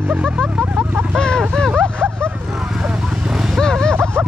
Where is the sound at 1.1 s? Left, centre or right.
Left.